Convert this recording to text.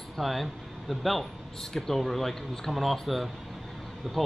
Time the belt skipped over like it was coming off the pole.